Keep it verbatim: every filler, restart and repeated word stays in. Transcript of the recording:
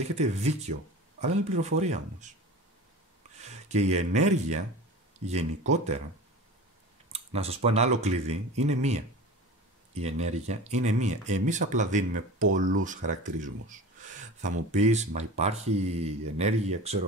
Έχετε δίκιο, αλλά είναι πληροφορία όμως. Και η ενέργεια γενικότερα, να σας πω ένα άλλο κλειδί, είναι μία. Η ενέργεια είναι μία. Εμείς απλά δίνουμε πολλούς χαρακτηρισμούς. Θα μου πεις, μα υπάρχει ενέργεια, ξέρω.